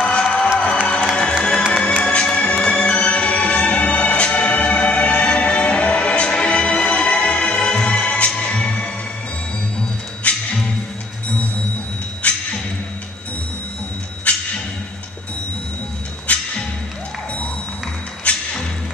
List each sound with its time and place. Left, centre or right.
0.6 s music: left
10.3 s music: left
12.2 s a sound: left
14.3 s music: left
16.3 s music: left
18.3 s music: left